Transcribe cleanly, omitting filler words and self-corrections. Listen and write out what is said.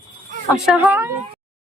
অসহায়।